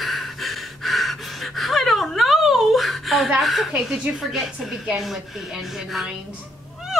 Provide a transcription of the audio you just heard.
I don't know. Oh, that's okay. Did you forget to begin with the end in mind?